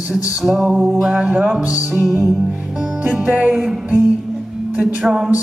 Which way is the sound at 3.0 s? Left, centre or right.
Right.